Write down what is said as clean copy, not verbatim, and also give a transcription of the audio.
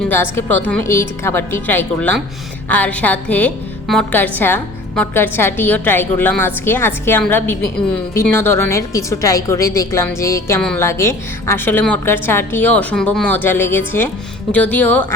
কিন্তু আজকে প্রথমে এই খাবারটি ট্রাই করলাম। আর সাথে মটকার চাটিও ট্রাই করলাম আজকে। আজকে আমরা ভিন্ন ধরনের কিছু ট্রাই করে দেখলাম যে কেমন লাগে। আসলে মটকার চাটিও অসম্ভব মজা লেগেছে। যদিও।